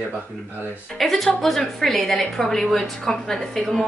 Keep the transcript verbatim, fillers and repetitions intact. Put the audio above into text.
At Buckingham Palace. If the top wasn't frilly, then it probably would complement the figure more.